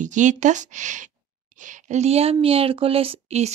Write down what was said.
El día miércoles hice.